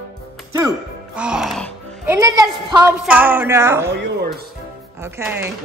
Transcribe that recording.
2. Oh. And then this pops out. Oh, no. All yours. Okay.